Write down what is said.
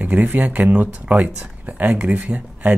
اجريفيا كان نوت رايت، يبقى agraphia.